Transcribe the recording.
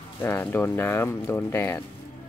โดนน้ำโดนแดด